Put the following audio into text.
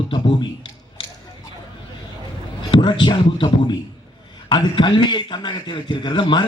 பூத்த பூமி, புரட்சியால் பூத்த பூமி. அது கல்வியை தன்னகத்தை வச்சிருக்கிறது.